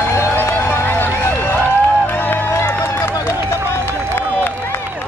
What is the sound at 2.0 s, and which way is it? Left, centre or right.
Run, left.